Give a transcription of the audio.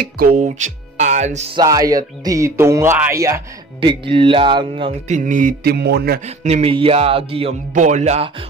Coach Anzai at dito nga biglang ang tinitimon ni Miyagi ang bola.